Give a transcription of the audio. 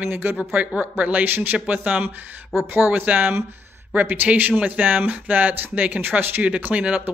A good relationship with them, rapport with them, reputation with them, that they can trust you to clean it up the